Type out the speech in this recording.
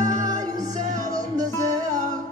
Sea donde sea.